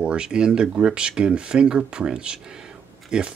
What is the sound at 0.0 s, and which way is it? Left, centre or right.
Speech, centre.